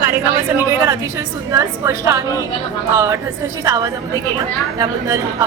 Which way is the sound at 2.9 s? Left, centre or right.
Centre.